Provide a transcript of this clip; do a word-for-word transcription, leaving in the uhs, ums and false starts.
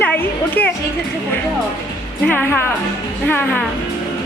ওকে। সেই ক্ষেত্রে করতে হবে। হ্যাঁ হ্যাঁ হ্যাঁ হ্যাঁ।